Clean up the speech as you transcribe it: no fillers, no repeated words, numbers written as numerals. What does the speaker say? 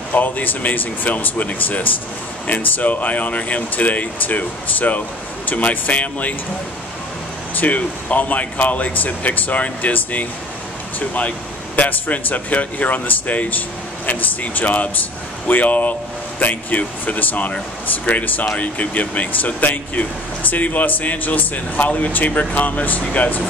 All these amazing films wouldn't exist. And so I honor him today too. So to my family, to all my colleagues at Pixar and Disney, to my best friends up here on the stage, and to Steve Jobs, we all thank you for this honor. It's the greatest honor you could give me. So thank you. City of Los Angeles and Hollywood Chamber of Commerce, you guys are